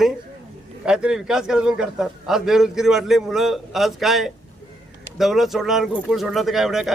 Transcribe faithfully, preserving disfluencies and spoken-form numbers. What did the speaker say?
काहीतरी विकास करायचा म्हणून करतात. आज बेरोजगारी वाढली, मुलं आज काय दौलत सोडला आणि गोकुळ सोडला तर काय एवढ्या काय.